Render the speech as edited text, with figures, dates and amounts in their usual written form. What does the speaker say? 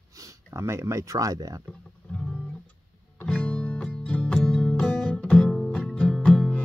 I may try that.